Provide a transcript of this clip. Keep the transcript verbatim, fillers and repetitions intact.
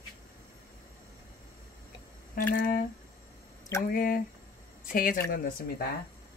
하나, 두 개, 세 개 정도 넣습니다.